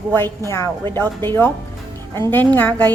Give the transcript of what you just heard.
White niya without the yolk. And then nga, gaya